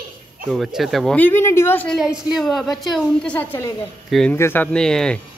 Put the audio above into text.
तो बच्चे थे वो। बीवी ने डिवोर्स ले लिया, इसलिए वो बच्चे उनके साथ चले गए। क्यों इनके साथ नहीं है?